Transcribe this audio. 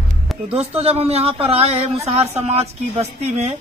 तो दोस्तों, जब हम यहाँ पर आए मुसहर समाज की बस्ती में,